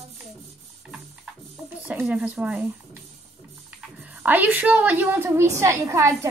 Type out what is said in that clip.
Settings and press Y. Are you sure what you want to reset your character?